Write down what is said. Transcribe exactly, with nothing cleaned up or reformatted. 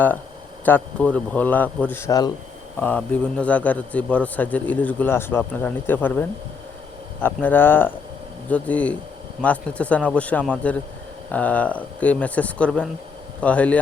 চাঁদপুর, ভোলা, বরিশাল, বিভিন্ন জায়গার যে বড় সাইজের ইলিশগুলো আসলে আপনারা নিতে পারবেন। আপনারা যদি মাছ নিতে চান অবশ্যই আমাদের কে মেসেজ করবেন, তাহলে।